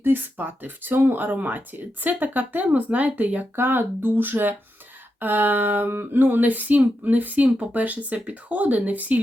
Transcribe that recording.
Спати в цьому ароматі. Це така тема, знаєте, яка дуже. Ну, не всім, по-перше, це підходить, не всі.